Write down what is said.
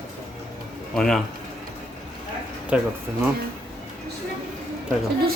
O nie. Tego chcę, no. Tego.